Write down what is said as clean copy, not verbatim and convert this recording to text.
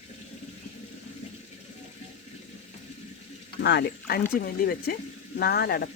4, 5 milli വെച്ച് 4 അടപ്പ്.